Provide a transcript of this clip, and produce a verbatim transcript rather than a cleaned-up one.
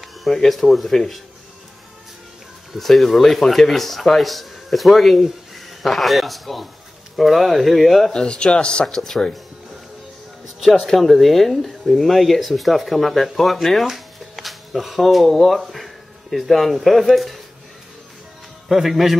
When it gets towards the finish. You can see the relief on Kevy's face. It's working. Yeah, it's gone. Righto, here we are. It's just sucked it through. It's just come to the end. We may get some stuff coming up that pipe now. The whole lot is done perfect. Perfect measurement.